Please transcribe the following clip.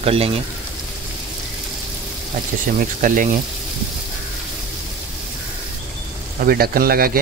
कर लेंगे, अच्छे से मिक्स कर लेंगे। अभी ढक्कन लगा के।